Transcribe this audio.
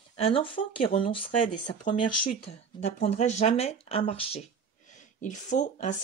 Un enfant qui renoncerait dès sa première chute n'apprendrait jamais à marcher. Il faut un